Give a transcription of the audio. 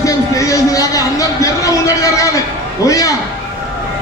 Stay చేసేదాకా అందరు జర్ర ముందడు జరగాలి. ఓయ్యా.